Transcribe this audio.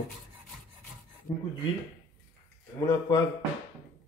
Une goutte d'huile, moulin à poivre.